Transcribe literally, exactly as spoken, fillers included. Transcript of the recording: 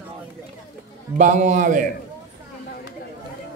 Vamos a ver.